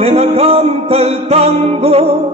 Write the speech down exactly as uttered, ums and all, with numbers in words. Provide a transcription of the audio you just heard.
Canta el tango.